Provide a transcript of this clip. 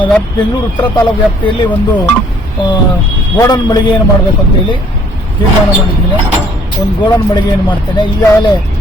ಬೆಂಗಳೂರು ಉತ್ತರ ತಾಲೂಕು ವ್ಯಾಪ್ತಿಯಲ್ಲಿ ಒಂದು ಗೋಡನ್ ಮಳಿಗೆಯನ್ನು ಮಾಡಬೇಕು ಅಂತೇಳಿ ತೀರ್ಮಾನ ಮಾಡಿದ್ದೀನಿ. ಒಂದು ಗೋಡನ್ ಮಳಿಗೆಯನ್ನು ಮಾಡ್ತೇನೆ. ಈಗಾಗಲೇ.